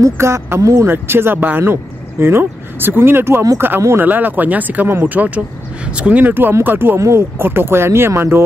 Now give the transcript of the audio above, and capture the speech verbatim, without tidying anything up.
Amuka, amua unacheza bano, you know? Siku ingine tu amuka, amua unalala kwa nyasi kama mtoto. Siku ingine tu amuka tu amua ukotokoyanie mando.